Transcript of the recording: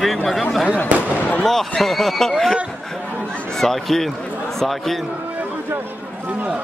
Allah! Sakin, sakin.